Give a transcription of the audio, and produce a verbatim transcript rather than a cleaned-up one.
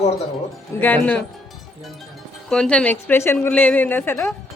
కొడతారు. గన్ను కొంచెం ఎక్స్ప్రెషన్ కూడా లేదు ఏంది అసలు.